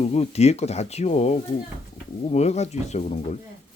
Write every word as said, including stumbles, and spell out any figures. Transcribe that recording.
그 뒤에 거 다 치워. 그, 그거 뭐 해가지고 있어 그런 걸.